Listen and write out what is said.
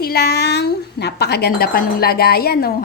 Silang napakaganda pa nung lagayan, no?